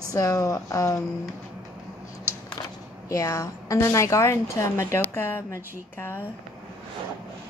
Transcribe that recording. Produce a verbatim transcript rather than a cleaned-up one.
So, um, yeah. And then I got into Madoka Magica.